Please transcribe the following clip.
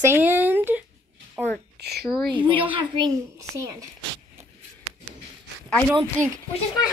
Sand or tree? We don't have green sand. I don't think. We're just gonna.